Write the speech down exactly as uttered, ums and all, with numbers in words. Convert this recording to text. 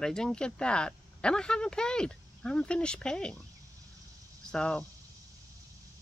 I didn't get that. And I haven't paid. I haven't finished paying. So.